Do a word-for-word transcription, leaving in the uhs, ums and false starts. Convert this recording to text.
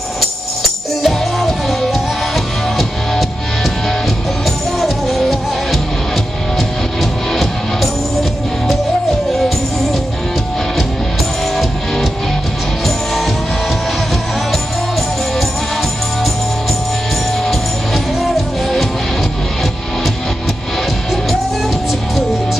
La la la la la. La la la la la. Fumbling in there, to cry. La la la la la. La la la la la. You better to preach.